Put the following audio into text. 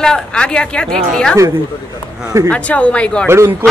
आ गया क्या, देख लिया? अच्छा, ओ my God. But उनको।